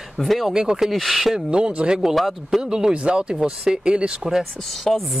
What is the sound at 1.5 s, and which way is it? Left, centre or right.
Speech, right.